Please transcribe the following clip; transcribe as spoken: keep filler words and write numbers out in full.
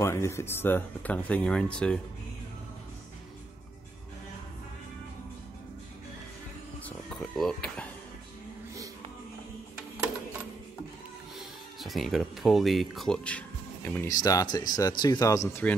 Point of view, if it's uh, the kind of thing you're into. Let's have a quick look. So I think you've got to pull the clutch, and when you start it, it's uh, two thousand three hundred.